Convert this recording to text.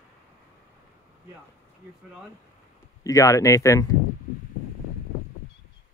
Yeah, your foot on? You got it, Nathan.